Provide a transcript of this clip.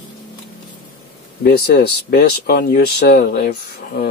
Basis based on user if.